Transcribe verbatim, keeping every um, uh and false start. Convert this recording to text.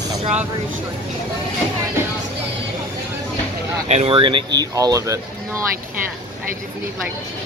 Strawberry shortcake. And we're gonna eat all of it. No, I can't. I just need like.